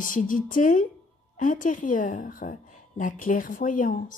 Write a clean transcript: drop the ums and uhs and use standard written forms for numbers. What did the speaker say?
Lucidité intérieure, la clairvoyance.